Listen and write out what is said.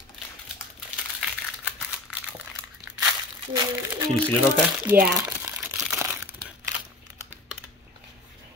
Can you see it okay? Yeah.